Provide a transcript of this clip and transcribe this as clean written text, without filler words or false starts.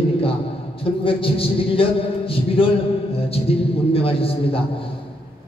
1971년 11월 7일 운명하셨습니다.